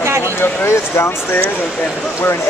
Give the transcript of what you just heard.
It's downstairs, and we're in.